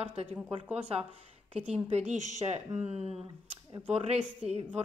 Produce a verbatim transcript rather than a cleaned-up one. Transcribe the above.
Di un qualcosa che ti impedisce, mm, vorresti,